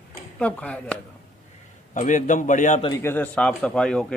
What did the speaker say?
तब खाया जाएगा। अभी एकदम बढ़िया तरीके से साफ सफाई होके।